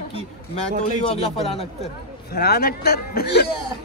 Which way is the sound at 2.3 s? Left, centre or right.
Left.